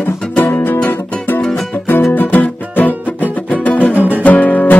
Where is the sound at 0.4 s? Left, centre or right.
Left.